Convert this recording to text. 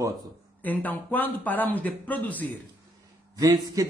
Então, quando paramos de produzir, Więc kiedy